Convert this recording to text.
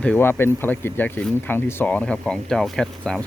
ถือว่าเป็นภารกิจแยกชิ้นครั้งที่2นะครับของเจ้าแคท